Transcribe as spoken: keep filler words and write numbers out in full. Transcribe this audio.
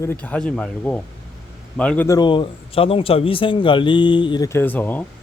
이렇게 하지 말고 말 그대로 자동차 위생관리 이렇게 해서.